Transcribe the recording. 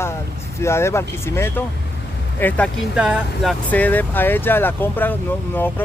Ciudad de Barquisimeto. Esta quinta la accede a ella, la compra nuevos.